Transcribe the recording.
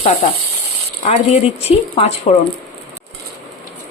পাতা, আর দিয়ে দিচ্ছি 5 ফোড়ন।